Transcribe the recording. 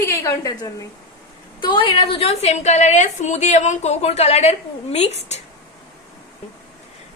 ঠিক এই কারণটার জন্যই। তো এরা দুজন সেম কালারের, স্মুদি এবং কোকোর কালারের মিক্সড।